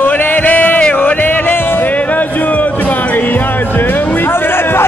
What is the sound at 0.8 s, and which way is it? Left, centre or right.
Music, left.